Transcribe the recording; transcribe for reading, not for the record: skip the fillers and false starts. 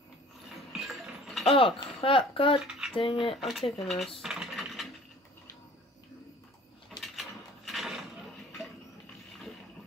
Oh crap, god dang it, I'm taking this.